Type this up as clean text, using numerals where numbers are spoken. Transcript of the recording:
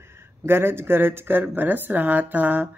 गरज गरज कर बरस रहा था।